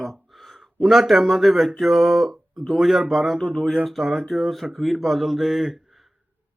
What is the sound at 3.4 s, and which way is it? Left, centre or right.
Speech, centre.